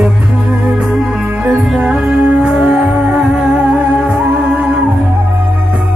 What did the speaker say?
พันนา